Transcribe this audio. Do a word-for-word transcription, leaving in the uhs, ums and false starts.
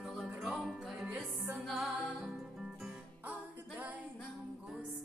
Громко весна. Ах, дай нам, Господи.